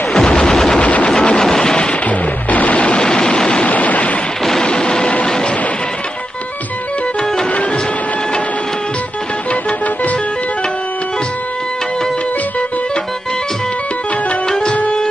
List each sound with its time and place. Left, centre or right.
0.1 s gunshot: centre
0.7 s a sound: left
1.0 s a sound: left
2.0 s music: left
3.6 s a sound: left
4.6 s music: centre
5.0 s vehicle: left
9.5 s music: left
14.5 s tabla: left